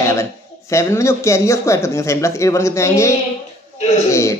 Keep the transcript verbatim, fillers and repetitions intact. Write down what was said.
Seven. Seven में जो carry है उसको ऐड कर देंगे, seven plus eight one कितने आएंगे? एट।